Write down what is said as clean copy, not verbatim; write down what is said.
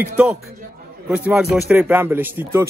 TikTok. Costimax 23 pe ambele și TikTok.